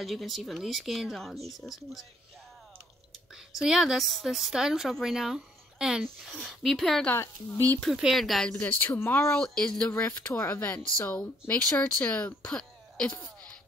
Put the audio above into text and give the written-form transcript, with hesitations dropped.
As you can see from these skins, all these skins. So yeah, that's the item shop right now. And be prepared, guys, because tomorrow is the Rift Tour event. So make sure to put, if